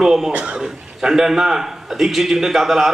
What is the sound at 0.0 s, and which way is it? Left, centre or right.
Speech, centre.